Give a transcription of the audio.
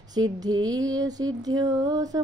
सिद्धि सिद्ध्यो।